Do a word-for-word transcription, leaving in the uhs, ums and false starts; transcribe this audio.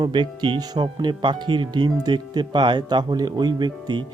ব্যক্তি স্বপ্নে পাখির ডিম দেখতে পায়, তাহলে ওই ব্যক্তি।